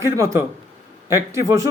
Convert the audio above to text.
মতো একটি পশু।